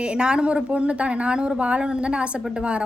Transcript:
நானும் ஒரு பொண்ணு தானே, நானும் ஒரு வாழணும்னு தானே ஆசைப்பட்டு வரேன்.